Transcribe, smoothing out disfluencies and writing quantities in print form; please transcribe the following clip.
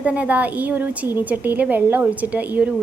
തന്നെ ഇതാ ഈ ഒരു ചീനിച്ചട്ടിയിൽ വെള്ളം ഒഴിച്ചിട്ട് ഈ ഒരു